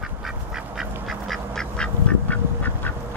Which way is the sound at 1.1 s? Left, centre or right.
Centre.